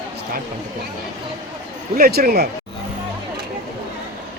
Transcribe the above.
Start பண்ணிட்டு போங்க. உள்ளே வச்சிருங்க மேம்.